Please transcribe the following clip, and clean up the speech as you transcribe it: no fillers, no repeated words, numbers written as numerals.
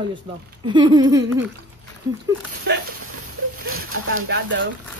You're slow. I found God though.